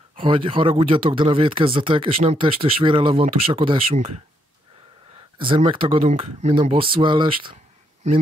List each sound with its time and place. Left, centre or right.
0.1 s speech: centre
5.4 s speech: centre